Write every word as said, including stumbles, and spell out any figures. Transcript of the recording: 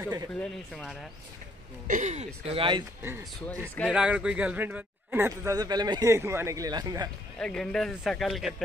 तो फूले नहीं समा रहा है। तो गाइस इसका मेरा अगर कोई गर्लफ्रेंड बनता है ना तो सबसे पहले मैं ये घुमाने के लिए लाऊंगा। गेंडा से शकल के।